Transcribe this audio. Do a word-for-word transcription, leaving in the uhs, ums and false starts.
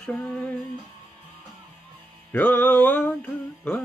Shame. You're the one to blame.